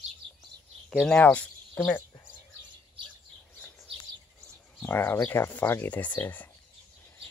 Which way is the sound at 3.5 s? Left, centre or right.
Left.